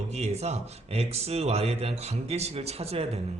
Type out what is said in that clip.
여기에서 x, y에 대한 관계식을 찾아야 되는.